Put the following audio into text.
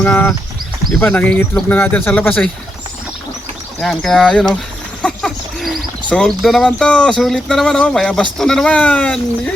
Mga iba nangingitlog na nga dyan sa labas eh. Yan, kaya yun oh. Solved na naman to, sulit na naman oh, may abasto na naman.